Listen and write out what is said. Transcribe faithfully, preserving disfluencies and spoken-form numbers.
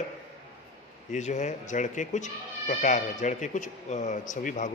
ये जो है जड़ के कुछ प्रकार है, जड़ के कुछ सभी भागों।